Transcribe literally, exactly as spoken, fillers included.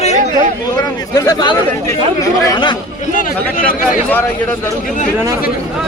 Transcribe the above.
Collector గారి ద్వారా ఇవ్వడం జరుగుతుంది.